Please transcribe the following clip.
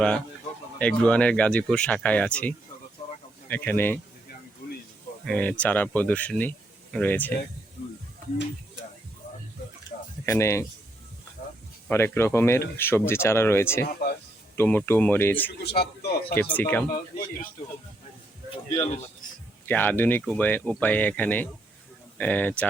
এগ্রোয়ানের গাজীপুর শাখায় আছি। এখানে চারা প্রদর্শনী রয়েছে। এখানে অনেক রকমের সবজি চারা রয়েছে, টমেটো, মরিচ, ক্যাপসিকাম। একটি আধুনিক উপায়ে এখানে চারা।